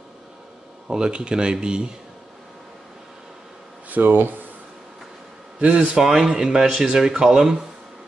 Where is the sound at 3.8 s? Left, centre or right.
Right.